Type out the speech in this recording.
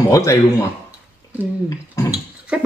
Mỏi tay luôn mà. Ừ.